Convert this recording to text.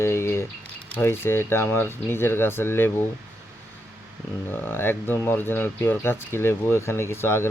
হয়েছে। এটা আমার নিজের গাছের লেবু, একদম অরিজিনাল পিওর কাঁচকি লেবু। এখানে কিছু আগের।